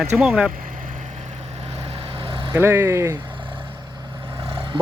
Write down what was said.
ชั่วโมงแล้วครับ ก็เลย